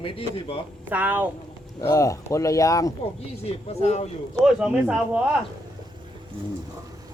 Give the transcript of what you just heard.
เมตร 20เหรอ ซาว เออ คนละอย่าง บอก 20 ก็ซาวอยู่ โอ้ย 2 เมตรซาวพอ อืม